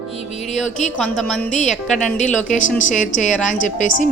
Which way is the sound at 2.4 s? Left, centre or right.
Left.